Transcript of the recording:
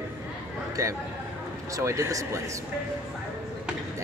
Okay, so I did the splits.